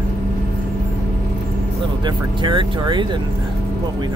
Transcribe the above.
A little different territory than what we